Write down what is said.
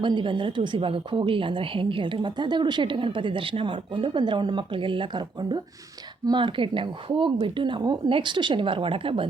ಬಂದು ಬಂದ್ರೆ ತುಳಸಿ ಬಾಗಕ್ಕೆ ಹೋಗಲಿಲ್ಲ ಅಂದ್ರೆ ಹೆಂಗೆ ಹೇಳ್ರಿ. ಮತ್ತು ದಗಡು ಶೇಟ್ ಗಣಪತಿ ದರ್ಶನ ಮಾಡಿಕೊಂಡು ಒಂದು ರೌಂಡ್ ಮಕ್ಕಳಿಗೆಲ್ಲ ಕರ್ಕೊಂಡು ಮಾರ್ಕೆಟ್ನಾಗ ಹೋಗಿಬಿಟ್ಟು ನಾವು ನೆಕ್ಸ್ಟ್ ಶನಿವಾರ ವಾಡಕ್ಕೆ ಬಂದ್ವಿ.